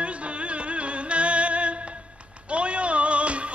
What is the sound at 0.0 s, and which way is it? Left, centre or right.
Music, right.